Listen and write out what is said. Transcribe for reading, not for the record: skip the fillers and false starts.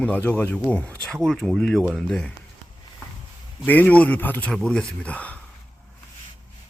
낮아가지고 차고를 좀 올리려고 하는데 매뉴얼을 봐도 잘 모르겠습니다.